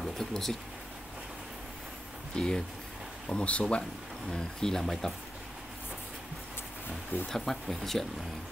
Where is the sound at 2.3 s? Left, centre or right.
Centre.